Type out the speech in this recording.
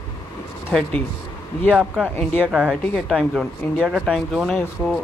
30। ये आपका इंडिया का है, ठीक है, टाइम जोन इंडिया का टाइम जोन है, इसको।